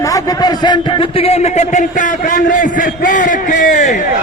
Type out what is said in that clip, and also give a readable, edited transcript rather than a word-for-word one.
4% ಗುತ್ತಿಗೆಯನ್ನು ಕೊಟ್ಟಂತ ಕಾಂಗ್ರೆಸ್ ಸರ್ಕಾರಕ್ಕೆ.